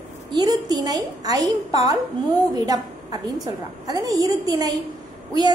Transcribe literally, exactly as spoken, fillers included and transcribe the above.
இரு திணை ஐம்பால் மூவிடம் அப்படின்னு சொல்றான். அதனை இரு திணை உயர்.